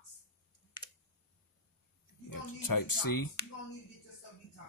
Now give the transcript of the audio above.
You got the Type C.